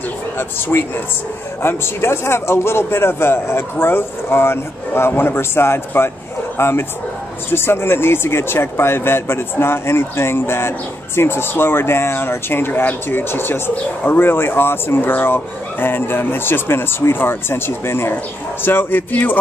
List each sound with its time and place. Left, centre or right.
0.4 s a man's voice: left